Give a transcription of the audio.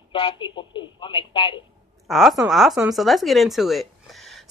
drive people to. So I'm excited. Awesome, awesome. So let's get into it.